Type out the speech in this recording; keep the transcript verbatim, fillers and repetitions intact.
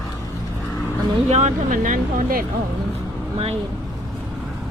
อันนี้ยอดถ้ามันนั่นพอเด็ดออกไม่